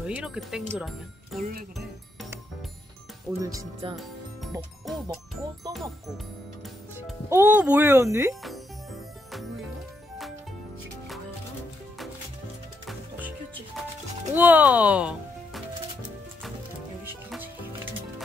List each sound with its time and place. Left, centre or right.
0.0 s speech: centre
1.4 s speech: right
3.3 s speech: centre
3.9 s music: centre
7.0 s speech: centre
8.4 s music: centre
14.3 s speech: centre
17.0 s music: centre